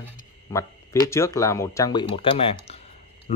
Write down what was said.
Mặt phía trước là một trang bị một cái màng.